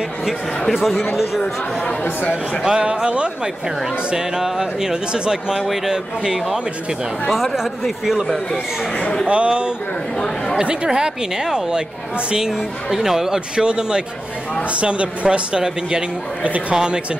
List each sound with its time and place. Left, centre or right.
0.7 s speech: centre
2.6 s speech: centre
7.5 s speech: centre
9.2 s speech: right
16.7 s speech: centre